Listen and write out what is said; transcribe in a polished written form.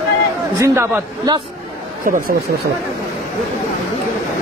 زندہ باد۔ لاس۔ صبر، صبر، صبر، صبر۔